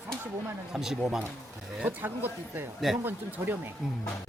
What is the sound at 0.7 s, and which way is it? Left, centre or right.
Speech, centre.